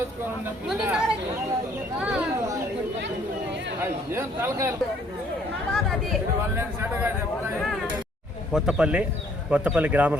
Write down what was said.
Kothapalli Gram.